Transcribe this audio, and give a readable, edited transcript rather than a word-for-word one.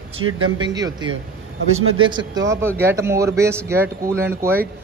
Cheat dumping की होती है। अब इसमें देख सकते हो आप, get more bass, get cool and quiet।